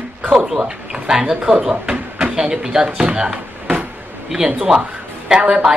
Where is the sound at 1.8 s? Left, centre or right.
Right.